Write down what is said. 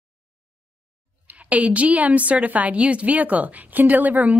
A GM certified used vehicle can deliver